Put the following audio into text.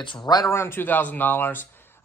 It's right around $2,000.